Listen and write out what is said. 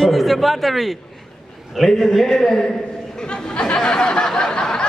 Finish the battery. Ladies and gentlemen.